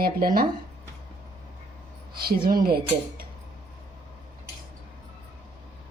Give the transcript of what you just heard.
आपल्याला शिजवून घ्यायचे आहेत.